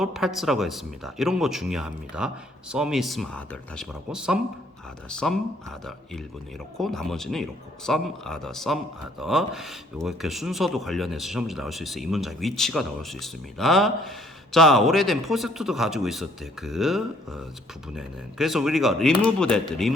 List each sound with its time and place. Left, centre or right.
0.0 s speech: centre
6.7 s speech: centre